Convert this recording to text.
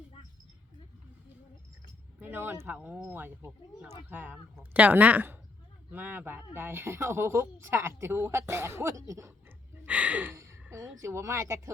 ไม่นอนเผางัวอยู่พุ้น หนองขามพุ้น เจ้านะ มาบาดใด โอ้โห สาดหัวแตกพุ่น สิบ่มาจักเทื